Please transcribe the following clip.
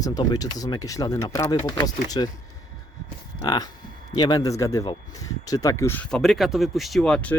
Czy to są jakieś ślady naprawy po prostu, czy... A, nie będę zgadywał. Czy tak już fabryka to wypuściła, czy